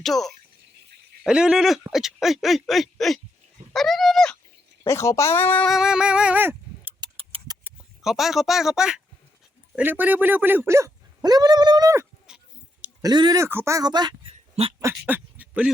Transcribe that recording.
โจ้ ไปเร็ว เร็ว เร็ว เอ้ย เอ้ย เอ้ย เอ้ย เอ้ย ไปเร็ว เร็ว เร็ว ไปเข้าป่า มา มา มา เข้าป่า เข้าป่า เข้าป่า ไปเร็ว ไปเร็ว ไปเร็ว ไปเร็ว ไปเร็ว ไปเร็ว ไปเร็ว ไปเร็ว ไปเร็ว เร็ว เร็ว เข้าป่า เข้าป่า มา มา มา ไปเร็ว